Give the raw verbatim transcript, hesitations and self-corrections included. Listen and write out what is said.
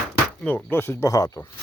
ну, досить багато.